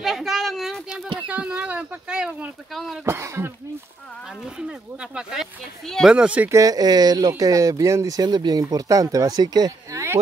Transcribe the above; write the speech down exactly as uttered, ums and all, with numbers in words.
Pescado en ese tiempo pescado no hago, en pacaya, como el pescado no le gusta a los niños. A mí sí me gusta. Bueno, así que eh, lo que vienen diciendo es bien importante, así que...